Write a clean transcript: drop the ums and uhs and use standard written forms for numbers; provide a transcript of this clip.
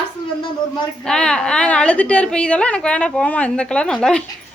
நான் அழுதுட்டே இருப்பேன். இதெல்லாம் எனக்கு வேணாம் போமா, இந்த கலர் நல்லா.